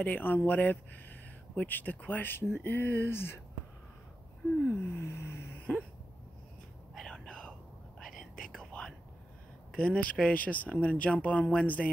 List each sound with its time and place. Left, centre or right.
0.0 s speech: left
4.6 s a sound: left
7.0 s whispering: centre
9.7 s speech: centre